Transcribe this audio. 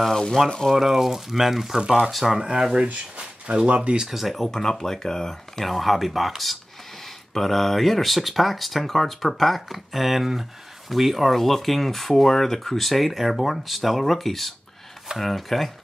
One auto men per box on average. I love these because they open up like a, you know, hobby box. But yeah, there's 6 packs, 10 cards per pack. And we are looking for the Crusade Airborne Stellar Rookies. Okay.